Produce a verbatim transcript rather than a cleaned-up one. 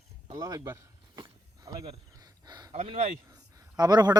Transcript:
আল্লাহ একবার, আল্লাহ একবার। আলামিন ভাই। আবারও হঠাৎ।